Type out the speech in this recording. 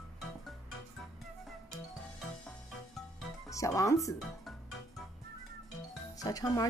小王子，小长毛。